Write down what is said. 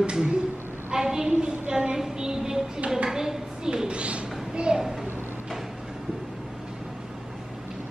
I think he's gonna feed it to the Bitsy.